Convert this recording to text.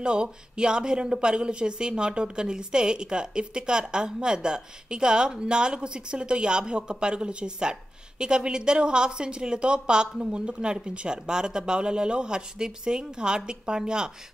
52 పరుగులు చేసి నాటౌట్గా నిలిస్తే, ఇక ఇఫ్తికార్ అహ్మద్ ఇక 4 సిక్స్లతో 51 పరుగులు చేశాడు. ఇక వీళ్ళిద్దరూ హాఫ్ సెంచరీలతో పాక్ను ముందుకు నడిపించారు. భారత బౌలర్లలో అర్ష్దీప్ సింగ్, హార్దిక్ పాండ్యా